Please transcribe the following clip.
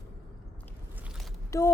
Då.